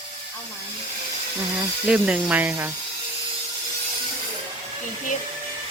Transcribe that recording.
เอาไหม นะคะเริ่มหนึ่งใหม่ค่ะ กี่คลิป